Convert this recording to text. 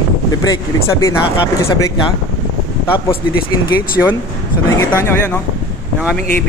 Brake. Ibig sabihin, nakakapit siya sa brake niya. Tapos, di-disengage yun. So, nakikita nyo, ayan, no? Yung aming